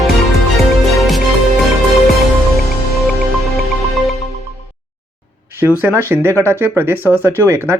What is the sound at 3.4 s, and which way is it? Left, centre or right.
Music, centre.